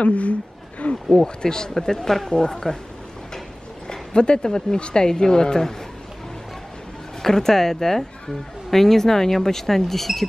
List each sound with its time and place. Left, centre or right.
0.0 s a sound: left
1.1 s speech: centre
3.8 s speech: left
7.2 s speech: centre